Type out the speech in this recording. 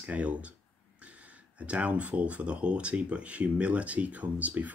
Scaled. A downfall for the haughty, but humility comes before.